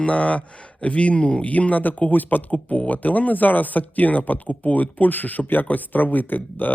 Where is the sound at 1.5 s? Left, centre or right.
Left.